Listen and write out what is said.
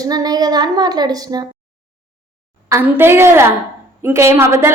అన్నయ్య కదా అని మాట్లాడిచ్చిన. అంతే కదా, ఇంకా ఏం అబద్ధాలు.